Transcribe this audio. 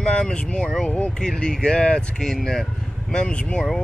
ما مجموعة كاين ليغات، كاين ما مجموعة.